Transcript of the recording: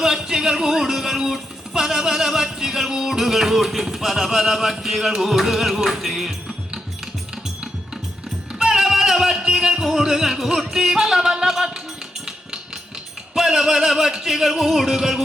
പക്ഷികൾ കൂടുകൾ കൂട്ടി, പല പല പക്ഷികൾ കൂടുകൾ കൂട്ടി, പല പല പക്ഷികൾ കൂടുകൾ കൂട്ടി, പല പല പക്ഷികൾ കൂടുകൾ കൂട്ടി, പല പല പക്ഷി പല പല പക്ഷികൾ കൂടുകൾ.